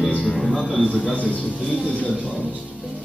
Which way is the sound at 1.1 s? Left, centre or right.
Left.